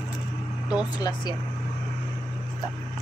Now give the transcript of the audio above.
Dos la cierro. Está.